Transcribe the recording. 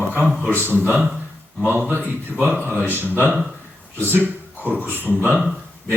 Makam hırsından, malda itibar arayışından, rızık korkusundan,